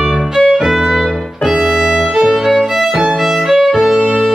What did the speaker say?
(no speech)